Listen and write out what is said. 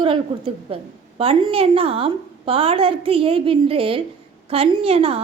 குறள் கொடுத்துருப்பார். பண் எனாம் பாடற்கு இயைபின்றேல் கண் எனா.